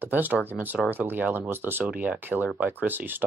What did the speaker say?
The Best Arguments That Arthur Leigh Allen Was the Zodiac Killer by Chrissy.